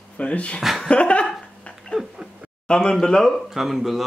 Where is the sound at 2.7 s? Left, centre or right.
Centre.